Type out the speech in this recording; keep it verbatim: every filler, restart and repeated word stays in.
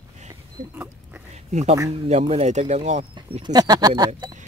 Nhấm nhấm bên này chắc đã ngon. Bên này.